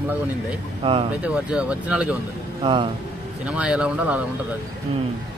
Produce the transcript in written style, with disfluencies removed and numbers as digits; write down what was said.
లాగా ఉన్నింది, ఇప్పుడైతే ఒరిజినల్గా ఉంది. సినిమా ఎలా ఉండాలో అలా ఉంటుంది అది.